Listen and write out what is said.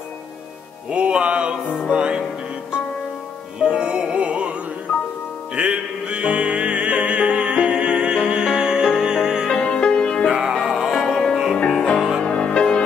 Oh, I'll find it, Lord, in thee. Now the blood.